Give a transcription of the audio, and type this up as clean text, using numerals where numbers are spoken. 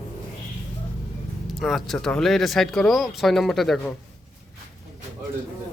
আচ্ছা, তাহলে এটা সাইড করো, 6 নম্বরটা দেখো।